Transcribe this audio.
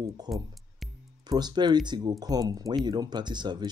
Go come. Prosperity go come when you don practice salvation.